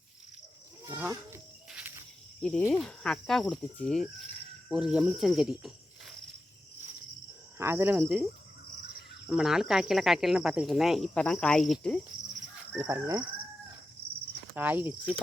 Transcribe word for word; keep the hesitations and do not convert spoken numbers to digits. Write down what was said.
அப்புறம் இது அக்கா கொடுத்துச்சு ஒரு எலுமிச்சஞ்செடி. அதில் வந்து ரொம்ப நாள் காய்க்கல காய்க்கலன்னு பார்த்துக்கிட்டு இருந்தேன். இப்போ தான் காய்கிட்டு இங்கே பாருங்கள், காய் வச்சு.